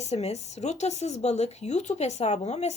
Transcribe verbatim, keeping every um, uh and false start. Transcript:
Rotasız Balık YouTube hesabıma mesaj.